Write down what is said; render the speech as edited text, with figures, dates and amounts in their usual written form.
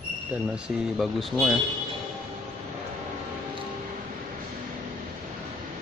Dan masih bagus semua ya.